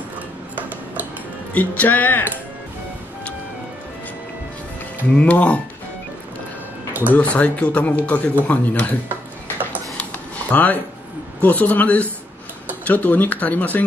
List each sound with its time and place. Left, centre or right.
0.6 s tick-tock: right
1.5 s speech: centre
5.1 s speech: centre
6.9 s a sound: right
7.2 s speech: centre
10.5 s speech: left